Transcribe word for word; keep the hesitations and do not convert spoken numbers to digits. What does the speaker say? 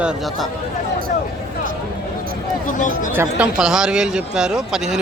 జత చెప్పటం పదహారు వేలు చెప్పారు, పదిహేను.